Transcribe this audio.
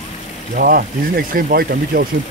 Ja, die sind extrem weich, damit die auch schön